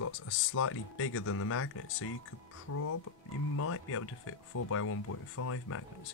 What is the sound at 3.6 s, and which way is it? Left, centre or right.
Speech, left.